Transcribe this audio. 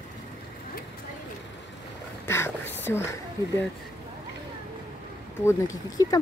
Так, все, ребят. Под ноги. Какие там